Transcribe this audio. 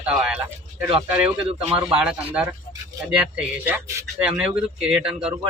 આવેલા. તે ડૉક્ટરે એવું કીધું કે તમારું બાળક અંદર ડેથ થઈ ગઈ છે. તો એમણે એવું કીધું કે રિટર્ન કરવું પડે.